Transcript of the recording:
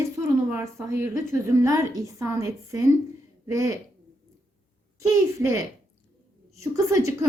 Sorunu varsa hayırlı çözümler ihsan etsin ve keyifle şu kısacık.